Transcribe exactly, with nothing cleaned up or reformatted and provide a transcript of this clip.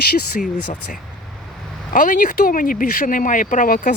Вищі сили за це. Але ніхто мені більше не має права казати.